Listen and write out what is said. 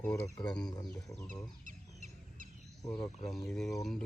கூரக்கிழங்குன்னு சொல்கிறோம். கூரக்கிழங்கு இது ஒன்று.